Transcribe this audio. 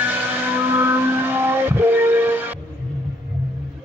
(no speech)